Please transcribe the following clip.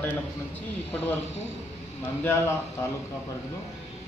అయినప్పటి నుంచి ఇప్పటి వరకు నంద్యాల తాలూకా పరిధిలో